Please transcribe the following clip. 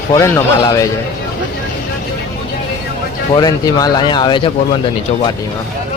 ફોરેનનો માલ આવે છે. ફોરેનથી માલ અહીંયા આવે છે પોરબંદરની ચોપાટીમાં.